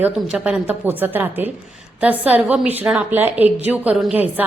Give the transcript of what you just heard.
तुमच्यापर्यंत पोहोचत राहतील. तर सर्व मिश्रण आपल्याला एकजीव करून घ्यायचं.